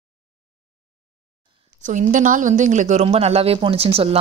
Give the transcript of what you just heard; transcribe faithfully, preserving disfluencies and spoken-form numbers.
So இந்த நாள் வந்து எங்களுக்கு ரொம்ப நல்லாவே போணுச்சுன்னு சொல்லலாம்.